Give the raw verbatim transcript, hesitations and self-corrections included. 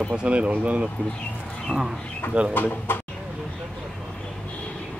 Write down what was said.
پاسه نه راول، دا نه ښکلي. دا راولئ.